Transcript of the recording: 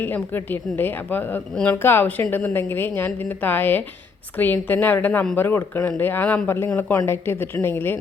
നമുക്ക് കിട്ടിയിട്ടുണ്ട്. അപ്പോൾ നിങ്ങൾക്ക് ആവശ്യമുണ്ടെന്നുണ്ടെങ്കിൽ ഞാൻ ഇതിന്റെ താഴെ സ്ക്രീനിൽ തന്നെ അവരുടെ നമ്പർ കൊടുക്കുന്നുണ്ട്. ആ നമ്പറിൽ നിങ്ങൾ കോൺടാക്ട് ചെയ്തിട്ടുണ്ടെങ്കിൽ.